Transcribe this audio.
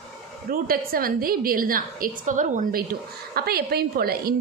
Root எக்ஸை வந்து இப்படி எழுதலாம், x power 1 by 2. அப்போ எப்பயும் போல்.